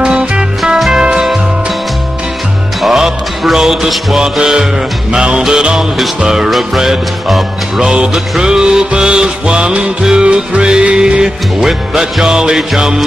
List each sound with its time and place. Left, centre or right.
0.9 s music: centre
2.8 s music: centre